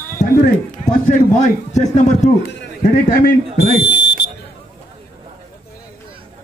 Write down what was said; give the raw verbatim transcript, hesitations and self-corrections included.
Thandurai first raid boy chest number two ready time in right.